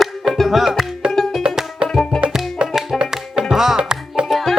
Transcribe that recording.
হ্যাঁ হ্যাঁ।